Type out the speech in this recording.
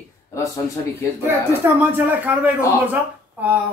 र सनसनीखेज बनाएर त्यस्ता मान्छेलाई कारवाही गर्नुपर्छ।